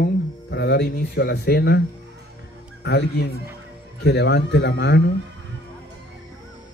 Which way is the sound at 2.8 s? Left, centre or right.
Left.